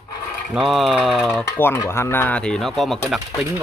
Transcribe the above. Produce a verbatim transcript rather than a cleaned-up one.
Nó con của Hanna thì nó có một cái đặc tính.